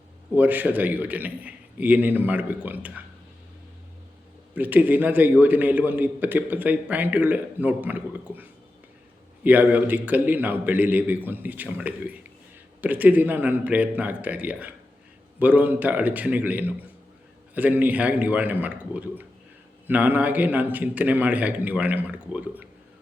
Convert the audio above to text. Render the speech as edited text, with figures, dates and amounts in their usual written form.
ವರ್ಷದ ಯೋಜನೆ ಏನೇನು ಮಾಡಬೇಕು ಅಂತ ಪ್ರತಿದಿನದ ಯೋಜನೆಯಲ್ಲಿ ಒಂದು 20-25 ಪಾಯಿಂಟ್ಗಳು ನೋಟ್ ಮಾಡ್ಕೋಬೇಕು. ಯಾವ್ಯಾವ ದಿಕ್ಕಲ್ಲಿ ನಾವು ಬೆಳೀಲೇಬೇಕು ಅಂತ ನಿಶ್ಚಯ ಮಾಡಿದ್ವಿ. ಪ್ರತಿದಿನ ನನ್ನ ಪ್ರಯತ್ನ ಆಗ್ತಾಯಿದೆಯಾ? ಬರುವಂಥ ಅಡಚಣೆಗಳೇನು, ಅದನ್ನು ಹೇಗೆ ನಿವಾರಣೆ ಮಾಡ್ಕೋಬೋದು, ನಾನಾಗೆ ನಾನು ಚಿಂತನೆ ಮಾಡಿ ಹೇಗೆ ನಿವಾರಣೆ ಮಾಡ್ಕೋಬೋದು.